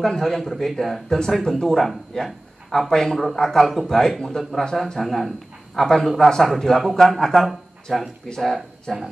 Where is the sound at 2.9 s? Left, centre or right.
Centre.